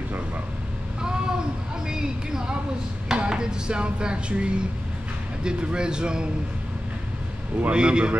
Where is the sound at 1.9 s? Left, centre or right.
Centre.